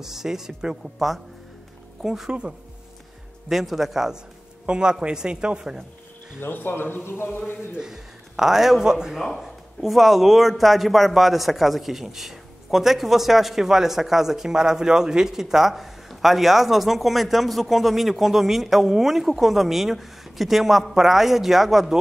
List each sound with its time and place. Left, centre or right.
0.0 s a man's voice: centre
0.9 s a man's voice: centre
3.4 s a man's voice: centre
6.4 s speech: left
7.7 s a man's voice: centre